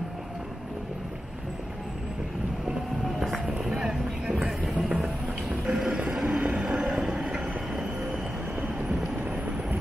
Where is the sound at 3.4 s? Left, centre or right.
Centre.